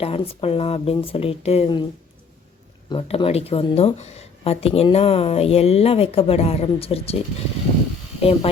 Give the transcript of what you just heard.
Dance பண்ணலாம் அப்படின்னு சொல்லிட்டு மொட்டை மாடிக்கு வந்தோம். பார்த்திங்கன்னா எல்லாம் வெக்கப்பட ஆரம்பிச்சிருச்சு. என்.